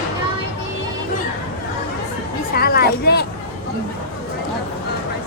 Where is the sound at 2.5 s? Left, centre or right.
Left.